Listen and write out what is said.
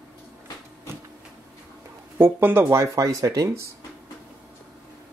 Open the Wi-Fi settings.